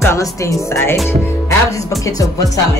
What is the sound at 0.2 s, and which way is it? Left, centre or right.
Speech, left.